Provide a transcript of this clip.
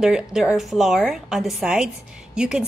There are flour on the sides. You can